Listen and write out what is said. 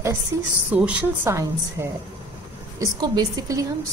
ऐसी social science है, इसको बेसिकली हम